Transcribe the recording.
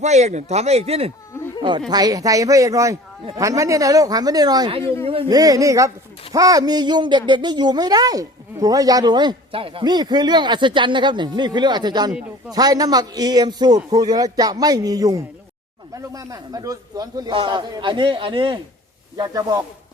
พระเอกเนี่ยถามพระเอกที่นี่ เออถ่ายพระเอกหน่อยหันมานี่หน่อยลูกหันมานี่หน่อย นี่ครับ ถ้ามียุงเด็กๆนี่อยู่ไม่ได้ ถูกไหมยาถูกไหม ใช่ครับ นี่คือเรื่องอัศจรรย์นะครับนี่คือเรื่องอัศจรรย์ใช้น้ำหมัก EM สูตรครูจะไม่มียุง มาลูกมามาดูสวนทุเรียน อันนี้อยากจะบอก